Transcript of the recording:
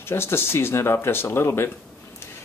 Just to season it up just a little bit.